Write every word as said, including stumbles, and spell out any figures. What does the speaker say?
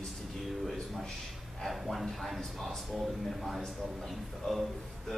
To do as much at one time as possible to minimize the length of the.